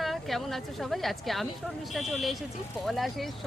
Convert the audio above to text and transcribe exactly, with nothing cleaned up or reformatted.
কেমন আছো সবাই? আজকে আমি শর্মিষ্ঠা চলে এসেছি পলাশের।